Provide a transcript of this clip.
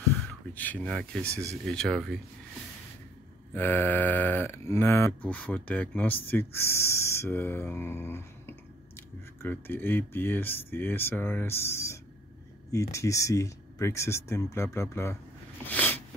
Which in our case is HRV. Now for diagnostics, we've got the ABS, the SRS, ETC, brake system, blah blah blah.